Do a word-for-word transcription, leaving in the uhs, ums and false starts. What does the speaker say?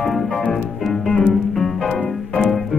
(no speech)